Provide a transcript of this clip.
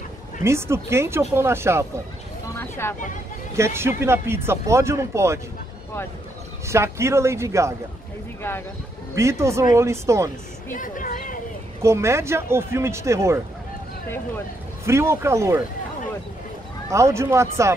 Misto quente ou pão na chapa? Pão na chapa. Ketchup na pizza, pode ou não pode? Pode. Shakira ou Lady Gaga? Lady Gaga. Beatles ou Rolling Stones? Beatles. Comédia ou filme de terror? Terror. Frio ou calor? Calor. Áudio no WhatsApp.